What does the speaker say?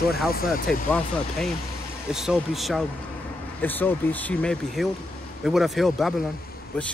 How for her take balm for her pain. If so be she may be healed. We would have healed Babylon, but